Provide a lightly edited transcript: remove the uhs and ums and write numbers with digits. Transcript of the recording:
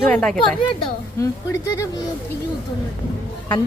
ഇത് വേണ്ടാക്കട്ടെ. കേട്ടോ, പിടിച്ചിട്ട് മൂക്കിക്ക് കുത്തുന്നു.